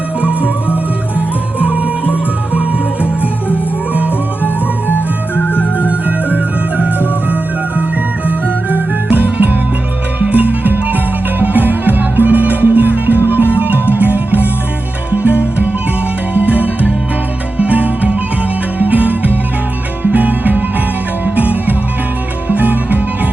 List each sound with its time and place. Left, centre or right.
0.2 s music: right
1.5 s music: right
3.5 s music: right
5.8 s music: right
8.7 s music: right